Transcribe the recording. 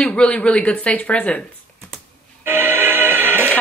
Really, really good stage presence.